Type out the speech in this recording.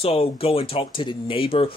Also go and talk to the neighbor.